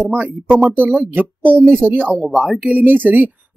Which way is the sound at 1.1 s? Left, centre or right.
Right.